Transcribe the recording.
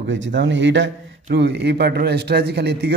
ପକାଇଛି। ତାମାନେ ଏଇଟାରୁ ଏଇ ପାର୍ଟର ଏକ୍ସଟ୍ରା ଅଛି, ଖାଲି ଏତିକି।